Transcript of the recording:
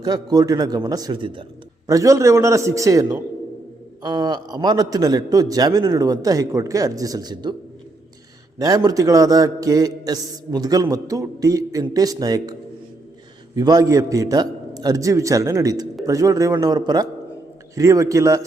ಕೋರ್ಟಿನ ಗಮನ ಸೆಳೆದಿದ್ದಾರೆ. ಪ್ರಜ್ವಲ್ ರೇವಣ್ಣರ ಶಿಕ್ಷೆಯನ್ನು ಅಮಾನತಿನಲ್ಲಿಟ್ಟು ಜಾಮೀನು ನೀಡುವಂತೆ ಹೈಕೋರ್ಟ್ಗೆ ಅರ್ಜಿ ಸಲ್ಲಿಸಿದ್ದು, ನ್ಯಾಯಮೂರ್ತಿಗಳಾದ KS Mudgal ಮತ್ತು T Venkatesh Nayak ವಿಭಾಗೀಯ ಪೀಠ ಅರ್ಜಿ ವಿಚಾರಣೆ ನಡೆಯಿತು. ಪ್ರಜ್ವಲ್ ರೇವಣ್ಣವರ ಪರ ಹಿರಿಯ ವಕೀಲ.